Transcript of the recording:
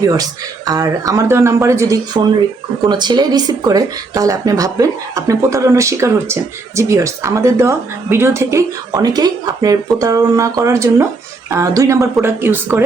Viewers, আর আমার দেওয়া নাম্বারে যদি ফোন কোনো ছেলে রিসিভ করে, তাহলে আপনি ভাববেন আপনি প্রতারণার শিকার হচ্ছেন। জি ভিউয়ার্স, আমাদের দেওয়া ভিডিও থেকেই অনেকেই আপনার প্রতারণা করার জন্য 2 number product use করে।